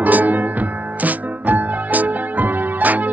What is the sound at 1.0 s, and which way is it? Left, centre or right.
Music, right.